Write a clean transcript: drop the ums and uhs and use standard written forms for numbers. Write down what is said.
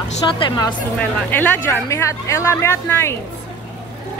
Շատ եմ ասում Էլա։ Էլա ջան, մի հատ, Էլա, մի հատ նայ ինձ։